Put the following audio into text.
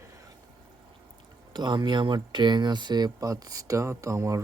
তো আমি আমার ট্যাং আছে 5টা, তো আমার।